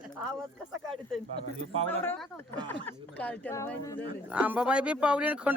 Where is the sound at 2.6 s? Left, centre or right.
Centre.